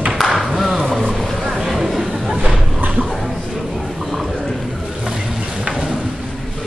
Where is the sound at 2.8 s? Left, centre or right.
Right.